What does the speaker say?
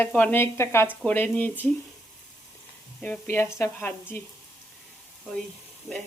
অনেকটা কাজ করে নিয়েছি, এবার পেঁয়াজটা ভাজছি। ওই।